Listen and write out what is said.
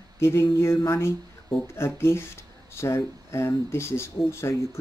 giving you money or a gift. So this is also, you could